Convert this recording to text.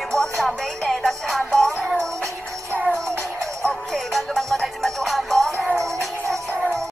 One time baby, 다시 한번. 오케이, 방금 한 건 알지만 또 한 번.